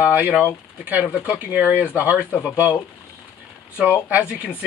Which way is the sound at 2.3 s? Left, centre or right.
Left.